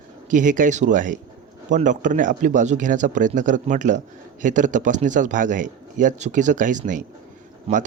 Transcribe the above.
की हे काय सुरू आहे. पण डॉक्टरने आपली बाजू घेण्याचा प्रयत्न करत म्हटलं, हे तर तपासणीचाच भाग आहे, यात चुकीचं काहीच नाही. मात्र.